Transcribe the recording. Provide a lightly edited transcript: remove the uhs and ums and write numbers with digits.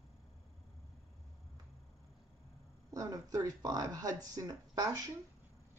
11 of 35, Hudson Fasching.